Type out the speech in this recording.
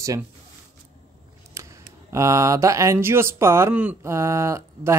The angiosperm, the